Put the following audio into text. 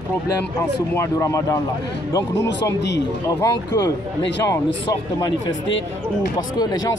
Problème en ce mois de Ramadan-là. Donc nous nous sommes dit, avant que les gens ne sortent manifester, ou parce que les gens